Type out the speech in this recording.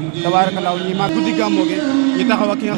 Tabaarakallaahu, ñi mag guddi gàmmoo gi ñu taxaw ak ki nga.